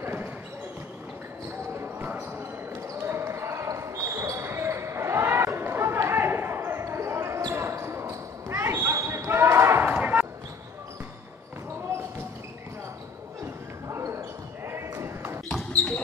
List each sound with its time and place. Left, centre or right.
0.0 s basketball bounce: right
3.0 s basketball bounce: right
9.9 s basketball bounce: right
13.8 s basketball bounce: right
15.7 s basketball bounce: left